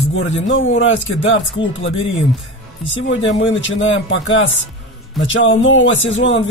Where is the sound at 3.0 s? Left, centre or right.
Left.